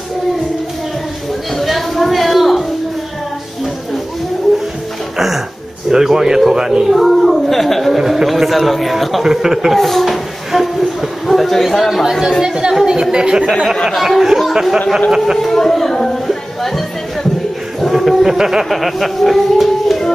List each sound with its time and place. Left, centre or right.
1.6 s a sound: centre
5.1 s music: centre
5.9 s speech: centre
6.9 s a woman's voice: centre
8.0 s speech: centre
9.8 s speech: centre
10.5 s a sound: centre
12.8 s speech: centre
14.0 s speech: centre
15.3 s speech: centre
16.3 s a sound: centre
17.7 s music: centre
18.2 s speech: centre